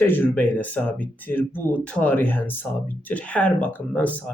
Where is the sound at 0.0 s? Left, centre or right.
Centre.